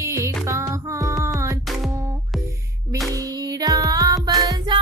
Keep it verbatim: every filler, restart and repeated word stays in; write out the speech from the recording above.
कहाँ तू बीड़ा।